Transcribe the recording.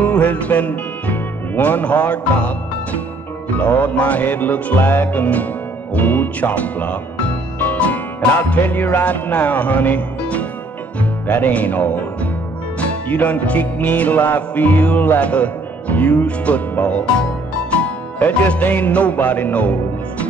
Has been one hard knock. Lord, my head looks like an old chop block. And I'll tell you right now, honey, that ain't all. You done kicked me till I feel like a used football. There just ain't nobody knows.